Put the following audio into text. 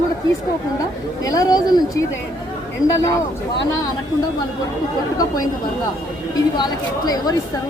కూడా తీసుకోకుండా నెల రోజుల నుంచి ఎండలో వాన అనకుండా వాళ్ళు కొట్టుకపోయింది వరద. ఇది వాళ్ళకి ఎట్లా ఎవరిస్తారు?